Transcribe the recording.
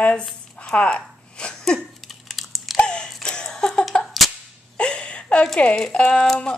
That's hot. Okay,